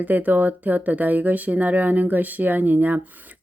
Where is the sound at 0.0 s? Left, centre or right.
Right.